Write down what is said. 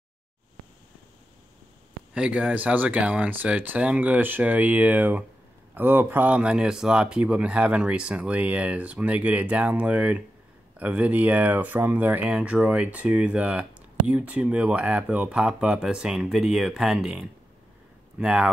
Hey guys, how's it going? So today I'm going to show you a little problem I noticed a lot of people have been having recently is when they go to download a video from their Android to the YouTube mobile app, it'll pop up as saying video pending. Now,